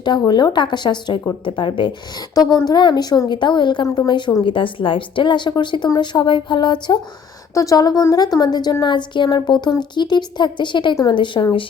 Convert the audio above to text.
হলেও টাকা সাশ্রয় করতে পারবে। তো বন্ধুরা, আমি Sangeeta, welcome to my Sangeeta's lifestyle. আশা করছি তোমরা সবাই ভালো আছো। তো চলো বন্ধুরা, তোমাদের জন্য আজকে আমার প্রথম কী টিপস থাকছে সেটাই তোমাদের সঙ্গে।